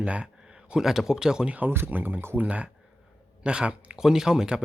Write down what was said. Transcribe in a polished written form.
แล้ว คุณอาจจะพบเจอคนที่เขารู้สึกเหมือนกับเหมือนคุณแล้ว นะครับ คนที่เขาเหมือนกับ